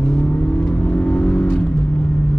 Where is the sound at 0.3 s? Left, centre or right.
Left.